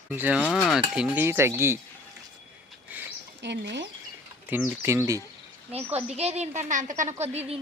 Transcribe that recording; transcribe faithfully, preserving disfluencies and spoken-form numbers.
కొంచెం తిండి తగ్గి. ఏంది? తిండి తిండి. నేను కొద్దిగా తింటాను, అంతకన్నా కొద్దిగా.